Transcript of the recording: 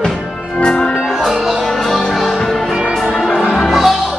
You alone are God. Oh.